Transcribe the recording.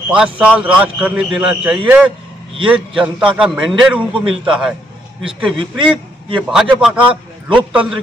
5 साल राज करने देना चाहिए, ये जनता का मैंडेट उनको मिलता है। इसके विपरीत ये भाजपा का लोकतंत्र।